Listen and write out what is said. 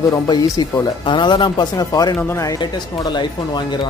ரொம்ப ஈஸி போல. அதனால தான் நம்ம பசங்க ஃபாரின் வந்தோன்னே latest model iPhone வாங்கிறாங்க.